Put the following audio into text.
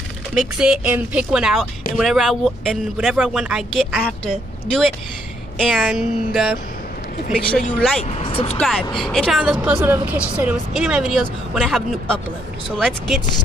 Mix it and pick one out, and whatever one I get, I have to do it. And make sure you like, subscribe, and turn on those post notifications so you don't miss any of my videos when I have a new upload. So let's get started.